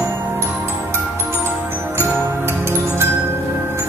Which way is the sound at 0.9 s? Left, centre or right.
Right.